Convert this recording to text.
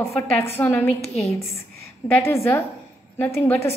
Of a taxonomic aids, that is a nothing but a